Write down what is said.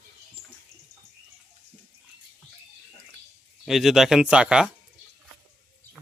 এই যে দেখেন চাকা।